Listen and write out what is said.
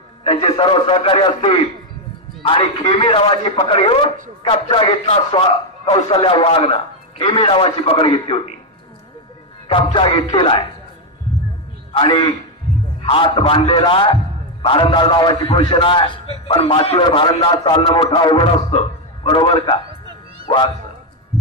त्यांचे सर्व सहकारी असतील आणि खेमी डावाची पकड घेऊन कब्जा घेतला. कौशल्या वाघनं खेमी डावाची पकड घेतली होती, कब्जा घेतलेला आहे आणि हात बांधलेला आहे. भारंदाज डावाची पोझिशन आहे, पण मातीवर भारंदाज चालणं मोठं अवघड असतं, बरोबर का वाघ?